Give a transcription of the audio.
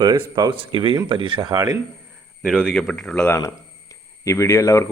Purse, pouch ഇവയും പരീക്ഷ ഹാളിൽ നിരോധിക്കപ്പെട്ടിട്ടുള്ളതാണ്. ഈ വീഡിയോ എല്ലാവർക്കും.